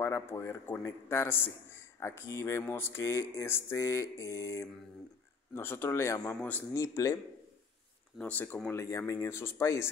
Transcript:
Para poder conectarse. Aquí vemos que nosotros le llamamos niple, no sé cómo le llamen en sus países.